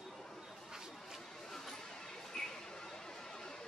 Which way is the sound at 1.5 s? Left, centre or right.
Centre.